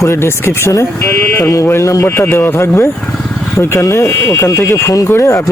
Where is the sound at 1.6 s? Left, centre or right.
Left.